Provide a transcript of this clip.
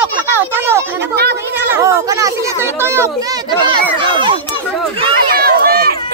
Lakaw, tuyok. Oh, kana sige, tuyok, tuyok. Sige, kana, sige.